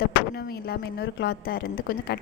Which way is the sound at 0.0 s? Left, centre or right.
Left.